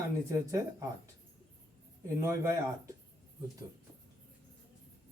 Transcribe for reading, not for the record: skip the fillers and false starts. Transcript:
আর নিচে হচ্ছে 8, এই 9/8 উত্তর।